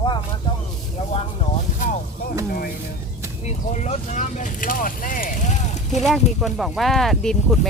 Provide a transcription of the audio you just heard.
ว่ามันต้องระวังหนอนเข้าต้นหน่อยนึงมีคนรดน้ำแล้วรอดแน่ ทีแรกมีคนบอกว่าดินขุดใ